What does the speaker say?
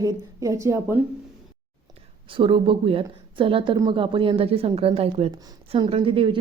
आहेत याचे आपण स्वरूप बघूयात. चला तर मग आपण यंदाची संक्रांत ऐकूयात. संक्रांती देवीची.